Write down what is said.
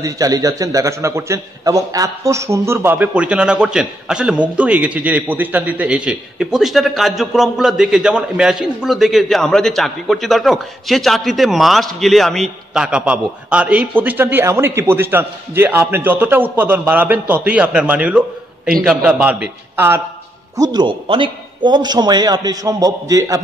চালিয়ে যাচ্ছেন, দেখাশোনা করছেন এবং এত সুন্দরভাবে পরিচালনা করছেন। আসলে মুগ্ধ হয়ে গেছি যে এই প্রতিষ্ঠানটিতে এসে এই প্রতিষ্ঠানের কার্যক্রমগুলো দেখে, যেমন মেশিনগুলো দেখে যে আমরা যে চাকরি করছি দর্শক, সে চাকরিতে মাস গেলে আমি টাকা পাবো। আর এই প্রতিষ্ঠানটি এমন একটি প্রতিষ্ঠান যে আপনি যতটা উৎপাদন বাড়াবেন ততই আপনার মানে হলো ইনকামটা বাড়বে। আর ক্ষুদ্র অনেক কম সময়ে আপনি সম্ভব যে।